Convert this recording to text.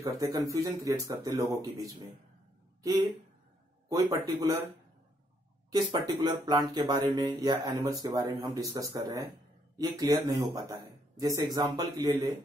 करते, confusion create करते लोगों के बीच में कि कोई पर्टिकुलर किस पर्टिकुलर प्लांट के बारे में या एनिमल्स के बारे में हम डिस्कस कर रहे हैं, ये क्लियर नहीं हो पाता है। जैसे एग्जाम्पल के लिए ले।